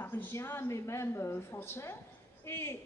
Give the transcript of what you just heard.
Parisiens, mais même français. Et